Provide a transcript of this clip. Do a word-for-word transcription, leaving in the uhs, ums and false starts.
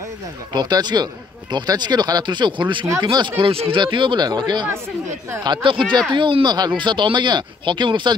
To'xtatish kerak. To'xtatish kerak, qarab turish, qurilish mumkin emas, qurilish hujjati yo'q bularni, aka. Qayerda hujjati yo'q umuman, hali ruxsat olmagan. Hokim ruxsat.